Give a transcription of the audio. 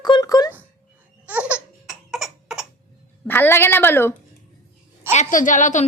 খুল খুল, ভাল লাগে না বলো, এত জ্বালাতন।